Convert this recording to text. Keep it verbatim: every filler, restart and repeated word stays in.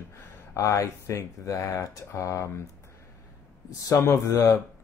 I think that um, some of the